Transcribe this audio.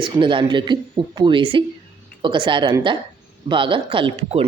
వేసుకున్న దాంట్లోకి ఉప్పు వేసి ఒకసారి అంతా బాగా కలుపుకోండి.